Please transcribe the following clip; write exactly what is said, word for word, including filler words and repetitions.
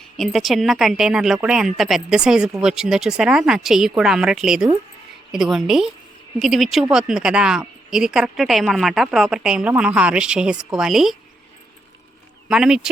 ఇంత చిన్న కంటైనర్లో కూడా ఎంత పెద్ద సైజు పువ్వు వచ్చిందో చూసారా? నా చెయ్యి కూడా అమరట్లేదు. ఇదిగోండి, ఇంక ఇది విచ్చుకుపోతుంది కదా, ఇది కరెక్ట్ టైం అనమాట. ప్రాపర్ టైంలో మనం హార్వెస్ట్ చేసుకోవాలి. మనం ఇచ్చే.